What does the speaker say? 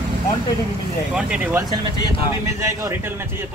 Quantity भी मिल जाएगी। Quantity wholesale में चाहिए तो भी मिल जाएगा और रिटेल में चाहिए।